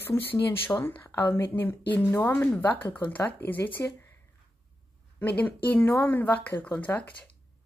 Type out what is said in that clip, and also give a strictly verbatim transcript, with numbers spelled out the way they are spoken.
Funktionieren schon, aber mit einem enormen Wackelkontakt. Ihr seht hier, mit einem enormen Wackelkontakt.